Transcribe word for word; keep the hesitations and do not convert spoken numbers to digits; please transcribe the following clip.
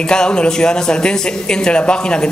Cada uno de los ciudadanos saltenses entre a la página que